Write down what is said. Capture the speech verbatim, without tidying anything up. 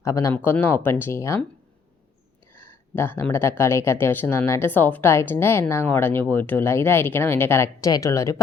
അപ്പോൾ നമുക്കൊന്ന് ഓപ്പൺ ചെയ്യാം. ഇതാ നമ്മുടെ തക്കാളിയൊക്കെ അത്യാവശ്യം നന്നായിട്ട് സോഫ്റ്റ് ആയിട്ടുണ്ട്, എന്നാൽ അങ്ങ് ഉടഞ്ഞു പോയിട്ടില്ല. ഇതായിരിക്കണം എന്റെ കറക്റ്റായിട്ടുള്ളൊരു.